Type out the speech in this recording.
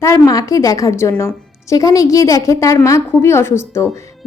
তার মাকে দেখার জন্য। সেখানে গিয়ে দেখে তার মা খুবই অসুস্থ।